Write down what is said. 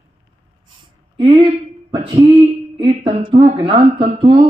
એ પછી એ તંતુઓ, જ્ઞાન તંતુઓ.